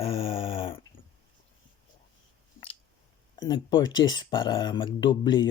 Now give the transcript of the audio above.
Nag-purchase para magdoble.